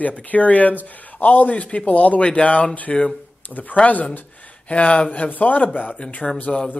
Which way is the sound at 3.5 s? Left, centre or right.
Left.